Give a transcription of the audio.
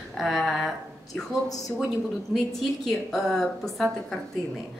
Хлопці сьогодні будуть не тільки писати картини.